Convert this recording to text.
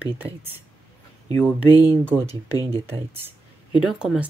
Pay tithes. You obeying God in paying the tithes. You don't come and